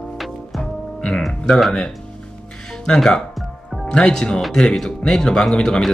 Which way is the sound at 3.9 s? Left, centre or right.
Left.